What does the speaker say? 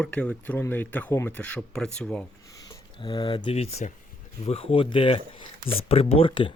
Електронний тахометр, щоб працював. Дивіться, виходить з приборки.